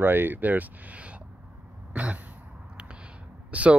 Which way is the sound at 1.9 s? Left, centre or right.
Right.